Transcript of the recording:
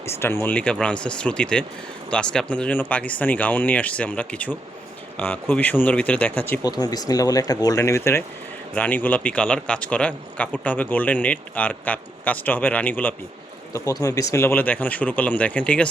Eastern Mallika ব্রাঞ্চের শ্রুতিতে। তো আজকে আপনাদের জন্য পাকিস্তানি গাউন নিয়ে আসছি আমরা কিছু, খুবই সুন্দর ভিতরে দেখাচ্ছি। প্রথমে বিসমিল্লাহ বলে একটা গোল্ডেনের ভিতরে রানী গোলাপি কালার কাজ করা, কাপড়টা হবে গোল্ডেন নেট আর কাজটা হবে রানী গোলাপি। তো প্রথমে বিসমিল্লাহ বলে দেখানো শুরু করলাম, দেখেন, ঠিক আছে।